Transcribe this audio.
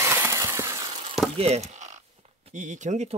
이게 이 전기톱.